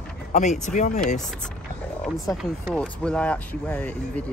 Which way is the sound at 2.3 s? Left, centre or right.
Centre.